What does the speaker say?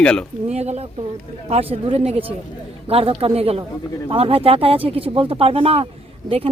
গেল? নিয়ে গেল, একটু পার্সে দূরে নিয়ে গেছে, গাড় ধাক্কা নিয়ে গেল। আমার ভাই তো একাই আছে, কিছু বলতে পারবে না। দেখে।